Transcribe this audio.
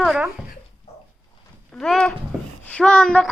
Ve şu anda.